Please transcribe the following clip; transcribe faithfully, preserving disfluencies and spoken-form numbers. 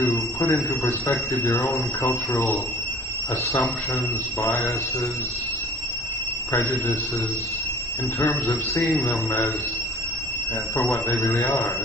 To put into perspective your own cultural assumptions, biases, prejudices, in terms of seeing them as uh, for what they really are.